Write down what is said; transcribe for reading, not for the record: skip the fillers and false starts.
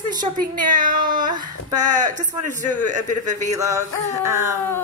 Shopping now, but just wanted to do a bit of a vlog.